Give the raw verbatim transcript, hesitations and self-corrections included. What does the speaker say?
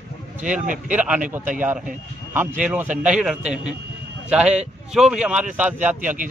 Jail में फिर आने को तैयार हैं। हम जेलों से नहीं डरते हैं, चाहे जो भी हमारे साथ ज्यादतियाँ की।